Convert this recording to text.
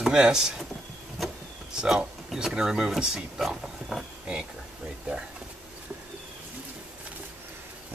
This, so I'm just going to remove the seat belt anchor right there.